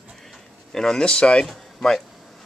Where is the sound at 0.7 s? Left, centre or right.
Centre.